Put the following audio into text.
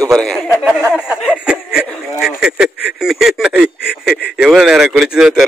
பாருங்க, நீர்நாய் எவ்வளவு நேரம் குளிச்சதோ.